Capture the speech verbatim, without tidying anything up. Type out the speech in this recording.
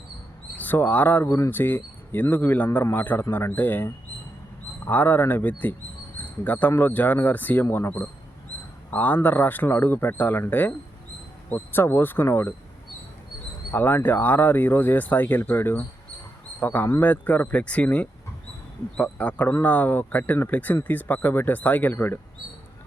So RR గురించి ఎందుకు వీళ్ళందరూ మాట్లాడుతున్నారంటే, ఆర్ఆర్ అనే వ్యక్తి గతంలో జగన్ గారు సీఎం ఉన్నప్పుడు ఆంధ్ర రాష్ట్రంలో అడుగు పెట్టాలంటే ఉచ్చ పోసుకునేవాడు. అలాంటి ఆర్ఆర్ ఈరోజు ఏ స్థాయికి వెళ్ళిపోయాడు? ఒక అంబేద్కర్ ఫ్లెక్సీని అక్కడున్న కట్టిన ఫ్లెక్సీని తీసి పక్క పెట్టే స్థాయికి వెళ్ళిపోయాడు.